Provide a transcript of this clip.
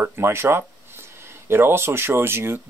My Shop. It also shows you